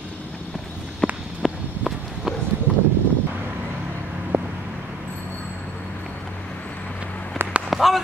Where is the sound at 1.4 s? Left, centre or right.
Centre.